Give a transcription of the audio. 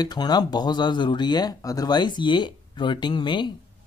होना बहुत ज़्यादा ज़रूरी है, अदरवाइज ये रोटिंग में।